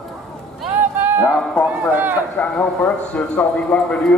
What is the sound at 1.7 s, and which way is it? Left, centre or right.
Speech, right.